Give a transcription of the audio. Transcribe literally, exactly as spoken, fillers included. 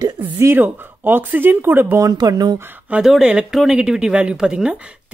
Zero oxygen கூட bond பண்ணும். அதோட எலக்ட்ரோநெகட்டிவிட்டி வேல்யூ பார்த்தீங்கன்னா.